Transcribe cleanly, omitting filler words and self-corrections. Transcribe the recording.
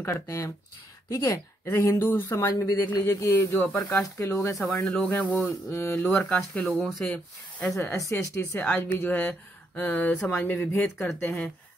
करते हैं। ठीक है, जैसे हिंदू समाज में भी देख लीजिए कि जो अपर कास्ट के लोग हैं, सवर्ण लोग हैं, वो लोअर कास्ट के लोगों से, SC ST से आज भी जो है समाज में विभेद करते हैं।